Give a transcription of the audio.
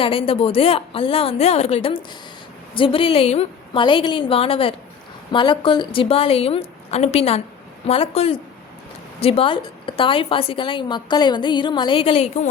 அடைந்தபோது அல்லாஹ் வந்து அவர்களிடம் ஜிப்ரீலையும் மலைகளின் வானவர் மலக்குல் ஜிபாலையும் அனுப்பினான். மலக்குல் ஜிபால் தாயிஃப் வாசிகளான இம்மக்களை வந்து இரு மலைகளையும்.